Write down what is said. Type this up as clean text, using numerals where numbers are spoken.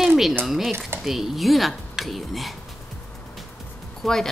日のメイクって言うなっていうね。怖いだ。